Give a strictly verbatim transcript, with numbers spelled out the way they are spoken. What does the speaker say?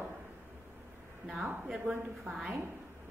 Now we are going to find.